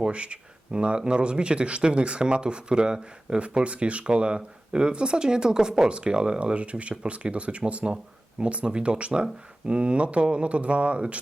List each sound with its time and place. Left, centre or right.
0.0 s speech: right